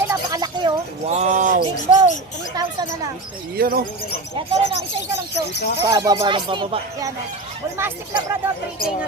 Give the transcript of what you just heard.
Ay, napakalaki oh. Wow. Big bowl, 3,000 na lang. Iyan oh. Ito rin oh, isa-isa lang to. Pababa ng pababa. Yan oh. Bull Mastiff Labrador, 3K na.